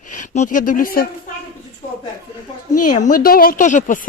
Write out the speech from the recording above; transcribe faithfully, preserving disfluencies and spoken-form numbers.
Ну от я дивлюся. Ні, ми дома теж посадили.